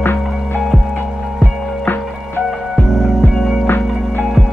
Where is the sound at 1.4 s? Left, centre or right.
Left.